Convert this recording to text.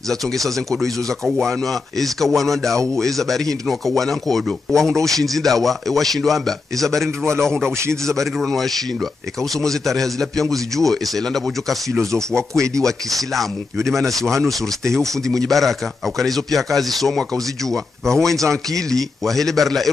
Zatsongesa ze nkodo izo zakauwanwa, ezikauwanwa ndahu, eza bari hindri no wakauwana nkodo. Wahundra ushindzi ndawa, ewashindwa amba, eza bari hindri no wala wahundra ushindzi, eza bari hindri no washindwa. Eka usomo ze tarehi zila pia nguzidjuo, esa ila ndapvo djoka filozofu wa kweli wa kiislamu. Yo nde mana si wahanu suristehi ufundi Mwinyi Baraka, au kana izo pia kazisomo akauzidjua. Pvaho wendza ankili, wahe le bara la